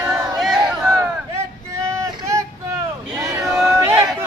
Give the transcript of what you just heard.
ಬೇಕೇ ಬೇಕು.